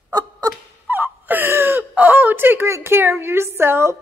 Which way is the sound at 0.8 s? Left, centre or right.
Right.